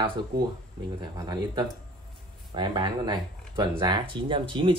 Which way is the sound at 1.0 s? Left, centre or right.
Centre.